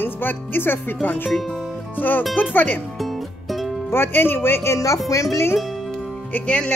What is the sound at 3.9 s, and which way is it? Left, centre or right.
Speech, left.